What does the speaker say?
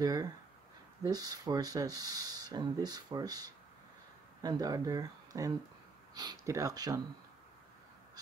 These forces and this force and the other and the reaction.